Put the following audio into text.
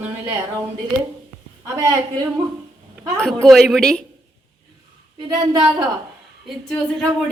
റൗണ്ടില് ആ ബാക്കില്. കോഴിമുടി. പിന്നെ എന്താണോ ഇച്ചൂസിന്റെ മുടി.